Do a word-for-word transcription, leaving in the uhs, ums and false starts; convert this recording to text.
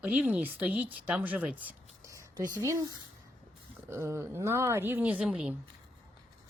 Рівні стоїть там живець. Тобто він е, на рівні землі.